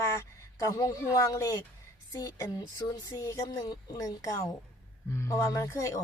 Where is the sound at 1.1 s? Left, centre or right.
Left.